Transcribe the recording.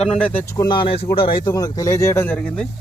నుండే తెచ్చుకున్నా అనేసి కూడా రైతు మనకు తెలియజేయడం జరిగింది.